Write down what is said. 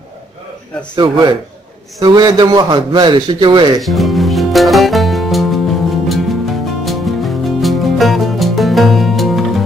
Tugi. Tugi a Dda Muḥend, maɛlic, akka wi.